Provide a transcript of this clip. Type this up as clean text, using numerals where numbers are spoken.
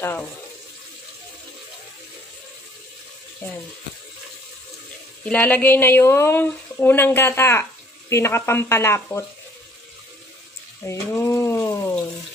Yan. Ilalagay na yung unang gata, pinakapampalapot. Ayun.